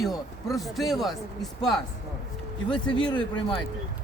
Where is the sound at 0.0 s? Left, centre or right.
Centre.